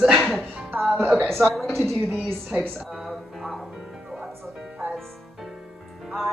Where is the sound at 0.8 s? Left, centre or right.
Centre.